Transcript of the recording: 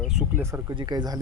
सुकल्यासारखं जे काही झाले.